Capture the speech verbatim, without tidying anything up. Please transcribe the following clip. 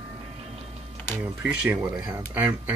I appreciate what I have. I, I